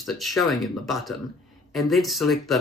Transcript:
That's showing in the button, and then select the